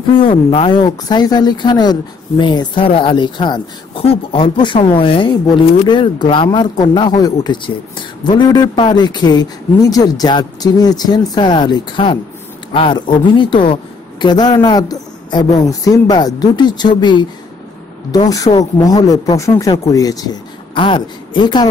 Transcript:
প্রিয় নায়ক সাইফ আলী খানের মেয়ে সারা আলী খান খুব অল্প সময়ে বলিউডের গ্ল্যামার কন্যা হয়ে উঠেছে। বলিউডের পা রেখেই নিজের জাত চিনিয়েছেন সারা আলী খান। আর অভিনীত কেদারনাথ এবং সিম্বা দুটি ছবি দর্শক মহলে প্রশংসা কুড়িয়েছে। আর এ কারণে।